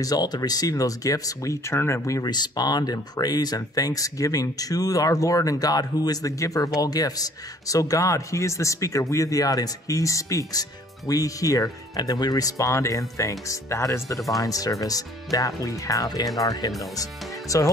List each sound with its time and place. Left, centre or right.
0.0 s speech: left
2.2 s speech: left
6.8 s speech: left